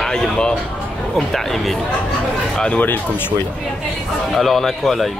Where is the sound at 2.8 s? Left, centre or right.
Left.